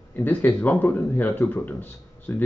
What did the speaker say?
In this case, it's one proton, here are two protons. So